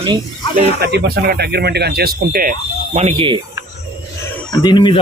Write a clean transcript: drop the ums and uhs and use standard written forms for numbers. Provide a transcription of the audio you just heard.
లేదా 30% కంటే అగ్రిమెంట్ కానీ చేసుకుంటే మనకి దీని మీద.